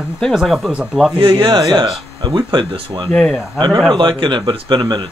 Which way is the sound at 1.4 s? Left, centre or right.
Right.